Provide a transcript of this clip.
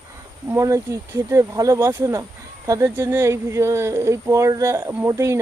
মনে কি খেতে ভালোবাসো না, তাদের জন্য এই ভিডিও, এই পরোটা মোটেই না।